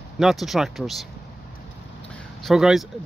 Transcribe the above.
not the tractors. So guys,